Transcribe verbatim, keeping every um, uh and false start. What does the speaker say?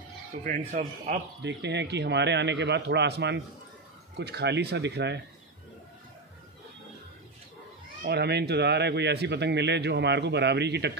तो फ्रेंड्स अब आप देखते हैं कि हमारे आने के बाद थोड़ा आसमान कुछ खाली सा दिख रहा है और हमें इंतज़ार है कोई ऐसी पतंग मिले जो हमारे को बराबरी की टक्कर।